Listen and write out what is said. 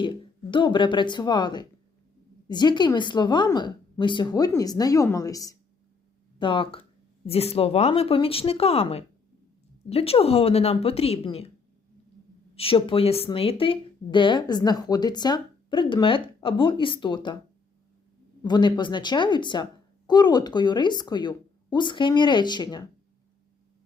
Добре працювали. З якими словами ми сьогодні знайомились? Так, зі словами-помічниками. Для чого вони нам потрібні? Щоб пояснити, де знаходиться предмет або істота. Вони позначаються короткою рискою у схемі речення.